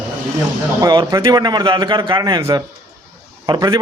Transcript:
Media ಮುಂದೆ ನಾವು ಅವ್ರು ಪ್ರತಿಭಟನೆ ಮಾಡ್ತಾರೆ, ಅದಕ್ಕಾರ ಕಾರಣ ಏನು ಸರ್? ಅವ್ರ ಪ್ರತಿಭಟನೆ.